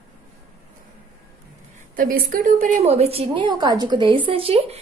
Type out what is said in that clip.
ତ ବିସ୍କୁଟ ଉପରେ ମୁଁ ଏବେ ଚିନି ଆଉ କାଜୁକୁ ଦେଇସାରିଛି।